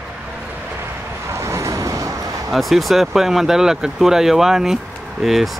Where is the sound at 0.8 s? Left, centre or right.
Right.